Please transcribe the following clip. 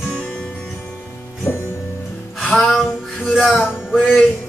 How could I wait?